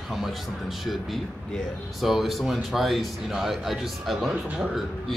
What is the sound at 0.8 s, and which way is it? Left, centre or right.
Speech, centre.